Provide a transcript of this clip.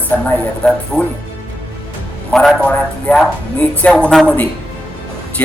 त्यांना एकदा घेऊन या. मराठवाड्यातल्या मेच्या उन्हामध्ये.